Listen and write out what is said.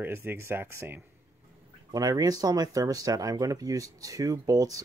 Is the exact same. When I reinstall my thermostat, I'm going to use two bolts